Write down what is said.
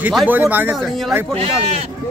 Gente boa demais, né, Galinha, lá em Porto de Galinha.